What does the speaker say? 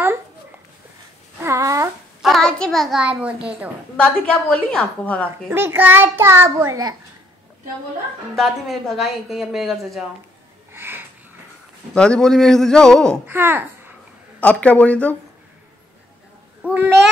हाँ, चाची भगाए बोले तो। दादी क्या बोली आपको भगा के? बिगाड़ था बोला। क्या बोला? दादी मेरी भगाई कहीं अब मेरे घर से जाओ। दादी बोली मेरे घर से जाओ। हाँ। आप क्या बोली तो? वो मैं।